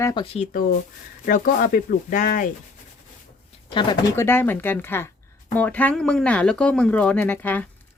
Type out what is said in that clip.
รากผักชีโต เราก็เอาไปปลูกได้ ทำแบบนี้ก็ได้เหมือนกันค่ะ เหมาะทั้งเมืองหนาวแล้วก็เมืองร้อนนะคะ